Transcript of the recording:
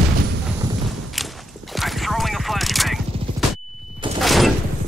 I'm throwing a flashbang.